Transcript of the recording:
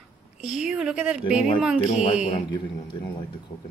Ew, look at that baby monkey. They don't like what I'm giving them. They don't like the coconut.